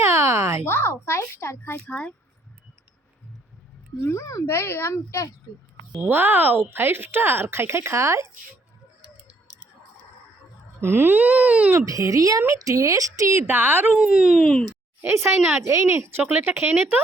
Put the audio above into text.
আয়। Wow, 5 star, খাই খাই। Very yum tasty. Wow, 5 star, খাই খাই খাই। Very yummy tasty, দারুণ। এই সাইনাজ, এই নে চকলেটটা খেয়ে নে তো।